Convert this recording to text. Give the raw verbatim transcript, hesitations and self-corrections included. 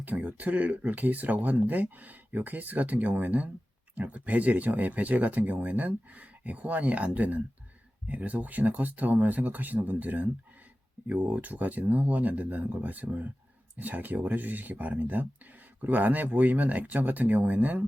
요 틀 케이스라고 하는데 요 케이스 같은 경우에는 이렇게 베젤이죠. 예, 베젤 같은 경우에는 예, 호환이 안 되는, 예, 그래서 혹시나 커스텀을 생각하시는 분들은 요 두 가지는 호환이 안 된다는 걸 말씀을 잘 기억을 해주시기 바랍니다. 그리고 안에 보이면 액정 같은 경우에는.